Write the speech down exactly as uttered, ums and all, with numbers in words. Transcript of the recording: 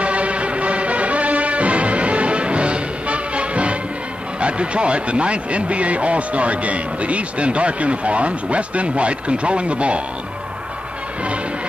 At Detroit, the ninth N B A All-Star Game, the East in dark uniforms, West in white, controlling the ball.